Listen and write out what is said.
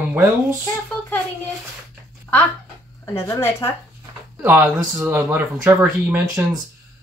Wells. Careful cutting it. Ah, another letter. This is a letter from Trevor. He mentions,